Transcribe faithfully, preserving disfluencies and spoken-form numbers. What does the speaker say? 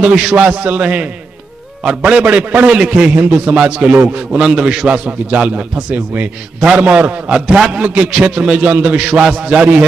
अंधविश्वास चल रहे हैं और बड़े बड़े पढ़े लिखे हिंदू समाज के लोग उन अंधविश्वासों के जाल में फंसे हुए हैं। धर्म और अध्यात्म के क्षेत्र में जो अंधविश्वास जारी है।